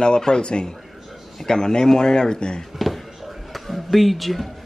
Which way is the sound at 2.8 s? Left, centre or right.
Centre.